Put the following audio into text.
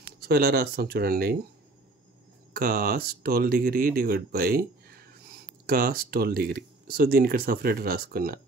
So ఎలా రాస్తాం చూడండి, cos 12 degree divide by cos 12 degree. So దీన్ని ఇక్కడ సపరేట్ రాసుకున్నా.